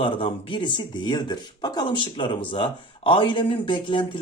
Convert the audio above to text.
Birisi değildir. Bakalım şıklarımıza. Ailemin beklentileri.